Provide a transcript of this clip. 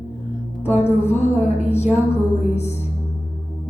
Панувала і я колись.